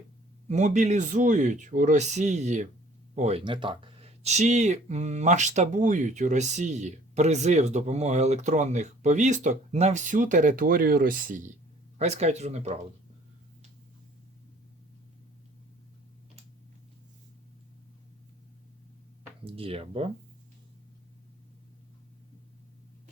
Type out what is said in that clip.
Мобілізують у Росії. Ой, не так. Чи масштабують у Росії призив з допомогою електронних повісток на всю територію Росії? Хай скажуть, що неправду. Геба.